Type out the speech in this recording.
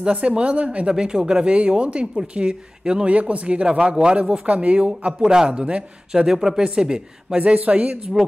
Da semana, ainda bem que eu gravei ontem, porque eu não ia conseguir gravar agora, eu vou ficar meio apurado, né? Já deu para perceber. Mas é isso aí, desbloqueio.